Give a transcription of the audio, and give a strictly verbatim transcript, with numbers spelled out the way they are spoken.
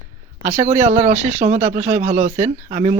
আশা করি আল্লাহর অশেষ রহমতে আপনারা সবাই ভালো আছেন। আমি।